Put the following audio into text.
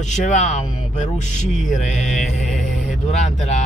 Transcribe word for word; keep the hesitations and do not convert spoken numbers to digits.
Conoscevamo per uscire durante la